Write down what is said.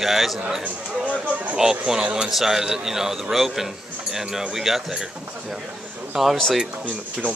Guys and all point on one side of the rope, and we got that here. Yeah. Now, obviously, we don't.